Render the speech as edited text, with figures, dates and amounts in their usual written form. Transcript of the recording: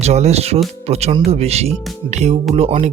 জলের স্রোত প্রচণ্ড বেশি, ঢেউগুলো অনেক।